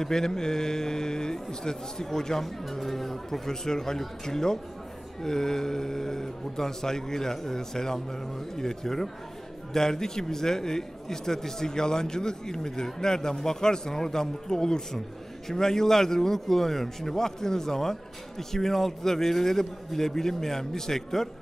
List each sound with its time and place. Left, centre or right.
0.0 s a man's voice: centre
2.4 s a man's voice: centre